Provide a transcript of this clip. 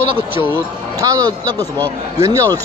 那个酒，它的那个什么原料的。